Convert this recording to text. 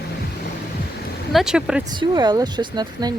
Наче працює, але щось натхнення.